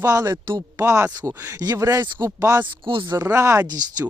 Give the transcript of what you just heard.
Ту Пасху, єврейську Пасху з радістю.